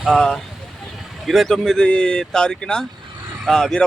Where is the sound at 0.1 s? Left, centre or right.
Centre.